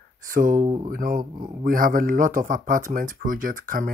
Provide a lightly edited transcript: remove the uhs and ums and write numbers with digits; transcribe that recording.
So, you know, we have a lot of apartment projects coming.